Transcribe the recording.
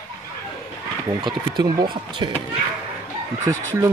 원카트 비트금보 합체. 2017년.